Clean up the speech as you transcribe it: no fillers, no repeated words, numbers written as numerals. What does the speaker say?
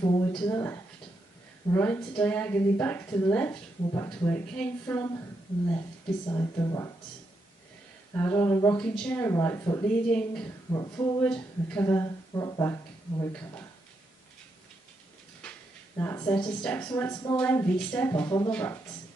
Forward to the left. Right diagonally back to the left, or back to where it came from, left beside the right. Add on a rocking chair, right foot leading, rock forward, recover, rock back, recover. That set of steps once more, then V-step off on the right.